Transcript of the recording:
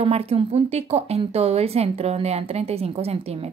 Marqué un puntico en todo el centro donde dan 35 centímetros.